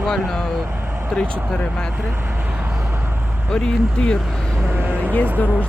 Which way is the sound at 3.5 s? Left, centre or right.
Centre.